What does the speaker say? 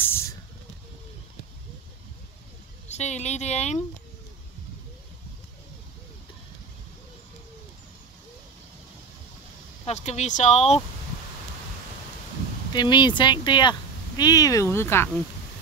Se lige derinde. Der skal vi sove. Det er min seng der, lige ved udgangen.